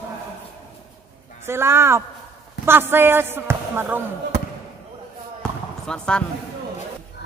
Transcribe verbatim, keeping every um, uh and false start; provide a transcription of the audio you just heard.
សេឡាប៉ាសេឲ្យស្មាត់រុំស្មាត់សាន់។